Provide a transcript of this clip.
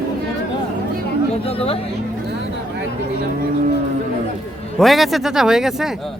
হয়ে গেছে চাচা, হয়ে গেছে।